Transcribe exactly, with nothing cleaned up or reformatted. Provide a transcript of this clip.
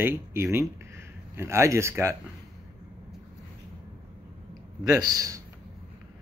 Evening, and I just got this.